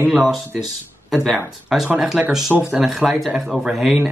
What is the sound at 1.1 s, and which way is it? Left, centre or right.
Speech, centre.